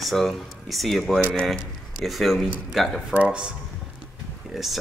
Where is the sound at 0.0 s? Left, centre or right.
Centre.